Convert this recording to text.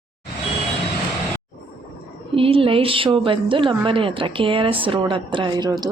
ಈ light show ಬಂದು ನಮ್ಮನೆ ಹತ್ರ KRS road ಹತ್ರ ಇರೋದು.